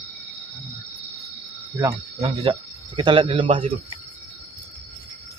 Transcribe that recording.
Hilang, hilang jejak. Kita lihat di lembah situ.